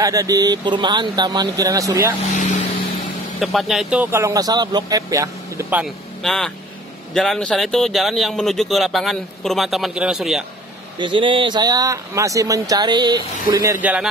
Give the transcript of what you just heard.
Ada di perumahan Taman Kirana Surya. Tepatnya itu kalau nggak salah Blok F ya, di depan. Nah, jalan ke sana itu jalan yang menuju ke lapangan perumahan Taman Kirana Surya. Di sini saya masih mencari kuliner jalanan.